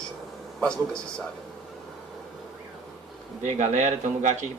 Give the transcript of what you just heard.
Mas nunca se sabe. Cadê, galera? Tem um lugar aqui que